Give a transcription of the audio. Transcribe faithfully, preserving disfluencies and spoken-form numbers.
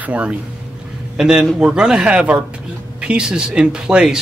Forming. And then we're gonna have our pieces in place.